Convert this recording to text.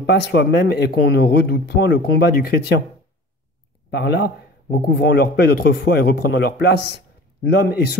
Pas soi-même et qu'on ne redoute point le combat du chrétien. Par là, recouvrant leur paix d'autrefois et reprenant leur place, l'homme est